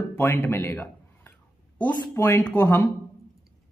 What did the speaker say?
Point मिलेगा। उस point को हम